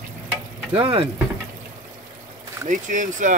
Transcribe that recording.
Done. Meet you inside.